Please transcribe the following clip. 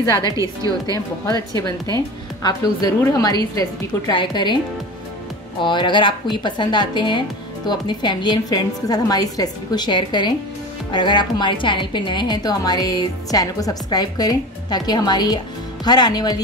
ज़्यादा टेस्टी होते हैं, बहुत अच्छे बनते हैं। आप लोग ज़रूर हमारी इस रेसिपी को ट्राई करें और अगर आपको ये पसंद आते हैं तो अपने family and friends के साथ हमारी इस रेसिपी को शेयर करें। और अगर आप हमारे चैनल पे नए हैं तो हमारे चैनल को सब्सक्राइब करें ताकि हमारी हर आने वाली।